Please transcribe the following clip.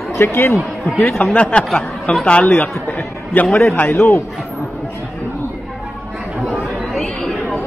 เช็คอินนี่ทำหน้าทำตาเหลือก ยังไม่ได้ถ่ายรูป